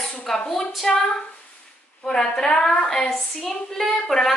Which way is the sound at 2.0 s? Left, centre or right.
Centre.